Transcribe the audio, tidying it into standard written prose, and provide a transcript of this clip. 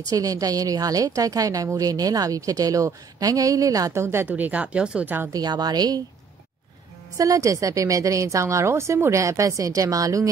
ခြေလျင်တပ်ရင်းတွေဟာလည်း တိုက်ခိုက်နိုင်မှုတွေနည်းလာပြီဖြစ်တယ်လို့ နိုင်ငံရေးလေ့လာသုံးသပ်သူတွေက ပြောဆိုကြောင်းသိရပါတယ်။ ဆက်လက်တင်ဆက်ပေးမယ့်သတင်းအကြောင်းကတော့ စစ်မှုထမ်းအပတ်စဉ်တက်မှာ လူင